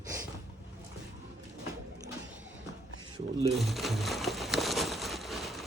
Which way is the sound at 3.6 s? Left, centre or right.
Centre.